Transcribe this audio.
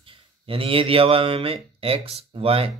यानी ये दिया हुआ है हमें एक्स वाई।